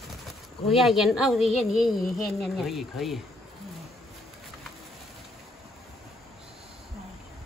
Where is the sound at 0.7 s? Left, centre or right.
Centre.